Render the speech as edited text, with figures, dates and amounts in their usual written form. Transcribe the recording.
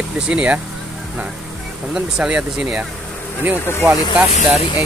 Di sini ya. Nah, teman-teman bisa lihat di sini ya. Ini untuk kualitas dari.